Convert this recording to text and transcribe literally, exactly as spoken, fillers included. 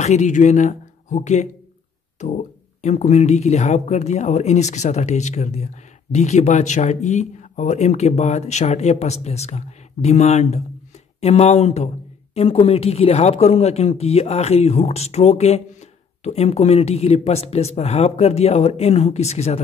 आखिरी जो है ना हुक है, तो एम को मैंने डी के लिए हाफ कर दिया और एन इसके साथ अटैच कर दिया। डी के बाद शार्ट ई और एम के बाद short A first place का। Demand, amount, M को मैं टी के लिए हाफ करूंगा क्योंकि ये आखिरी हुक्ड स्ट्रोक है, तो एम को मैंने टी के लिए फर्स्ट प्लेस पर हाफ कर दिया और एन हुक इसके साथ।